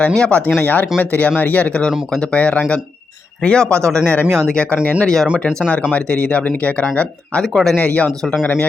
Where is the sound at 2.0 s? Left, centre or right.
Centre.